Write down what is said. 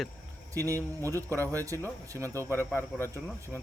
চিনি মজুত করা হয়েছিল সীমান্ত ওপারে পার করার জন্য। সীমান্ত।